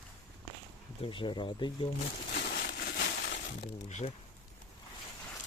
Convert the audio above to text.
Дуже радий йому. Дуже.